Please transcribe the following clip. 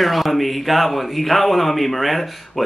On me. He got one. He got one on me, Miranda. What?